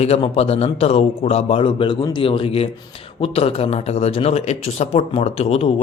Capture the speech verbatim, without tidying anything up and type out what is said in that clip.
ಸರಿಗಮಪದ ನಂತರವೂ ಕೂಡ ಬಾಳು ಬೆಳಗುಂದಿಯವರಿಗೆ ಉತ್ತರ ಕರ್ನಾಟಕದ ಜನರು ಹೆಚ್ಚು ಸಪೋರ್ಟ್ ಮಾಡುತ್ತಿರುವುದು.